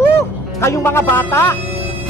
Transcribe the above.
Kayong mga bata.